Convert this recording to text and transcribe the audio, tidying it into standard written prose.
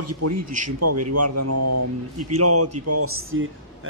Politici un po' che riguardano i piloti, i posti.